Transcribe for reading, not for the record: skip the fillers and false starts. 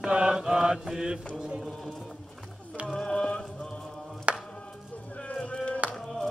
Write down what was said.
Mtakatifu.